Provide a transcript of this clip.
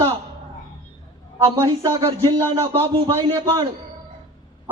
આ મહીસાગર જિલ્લાના બાબુભાઈને પણ.